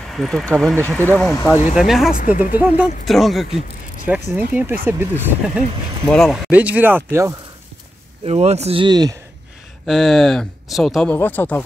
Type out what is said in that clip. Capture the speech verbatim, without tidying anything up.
Eu tô acabando deixando ele à vontade, ele tá me arrastando, eu tô dando um tranco aqui. Espero que vocês nem tenham percebido isso. Bora lá. Acabei de virar a tela. Eu antes de é, soltar, eu gosto de soltar.